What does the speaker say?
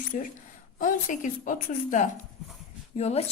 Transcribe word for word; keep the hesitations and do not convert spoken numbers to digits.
On sekiz otuzda yola.